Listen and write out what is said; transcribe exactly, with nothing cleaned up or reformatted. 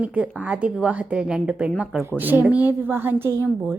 ഷമിക്ക് ആദ്യ വിവാഹത്തിൽ രണ്ട് പെൺമക്കൾ കൂടിയുണ്ട്. ഷമിയെ വിവാഹം ചെയ്യുമ്പോൾ.